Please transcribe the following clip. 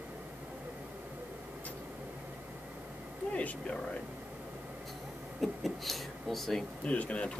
Yeah, you should be all right. We'll see. You're just gonna have to.